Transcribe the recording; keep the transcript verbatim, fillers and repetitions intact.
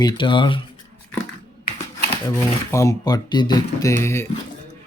Metre এবং পাম্পারটি দেখতে।